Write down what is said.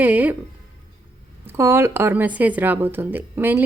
Call or message రాబోతుంది. Mainly.